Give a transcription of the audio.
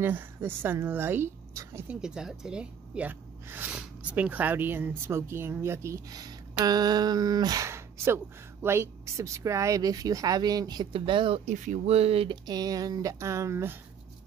The sunlight. I think it's out today. Yeah. It's been cloudy and smoky and yucky. So like, subscribe if you haven't, hit the bell if you would, and